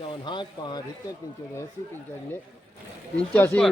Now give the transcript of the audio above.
55, 60, 65, 70, 80, 75, 85.